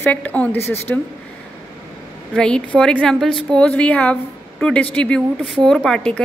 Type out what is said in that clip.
Effect on the system, right? For example, suppose we have to distribute four particles.